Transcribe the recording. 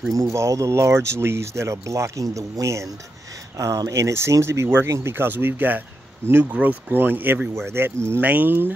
Remove all the large leaves that are blocking the wind. And it seems to be working because we've got new growth growing everywhere. That main